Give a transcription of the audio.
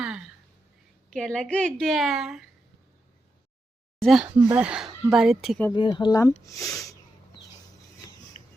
কেলা গই দে। যা, বাড়ির থেকে বের হলাম।